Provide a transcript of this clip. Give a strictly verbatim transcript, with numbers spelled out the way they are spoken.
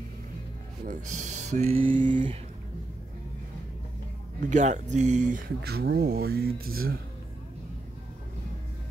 Let's see. We got the droids.